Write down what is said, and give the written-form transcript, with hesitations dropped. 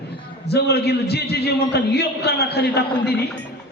जवळ गेलं, जे जे जे म्हणतात, एक कानाखाली टाकून दिली.